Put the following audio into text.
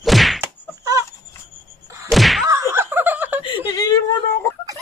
Iihi muna ako.